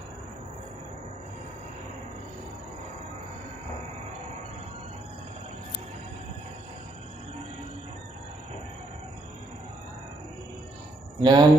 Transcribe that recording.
Ngan.